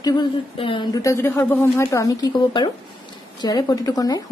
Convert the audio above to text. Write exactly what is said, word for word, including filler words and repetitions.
ত্ৰিভুজ দুটা যদি সৰ্বসম হয়, তো আমি কি ক'ব পাৰোঁ? ইয়াৰে প্ৰতিটো কোণে।